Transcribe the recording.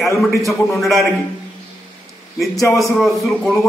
అలమటించకుండా ఉండడానికి, నిత్యావసర వస్తువులు కొనుగోలు.